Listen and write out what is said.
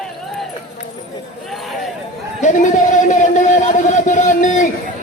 8వ రౌండ్ 2000 అడుగుల దూరాన్ని.